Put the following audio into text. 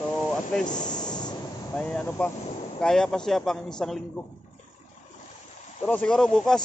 So at least may ano pa, kaya pa siya pang isang linggo. Pero siguro bukas.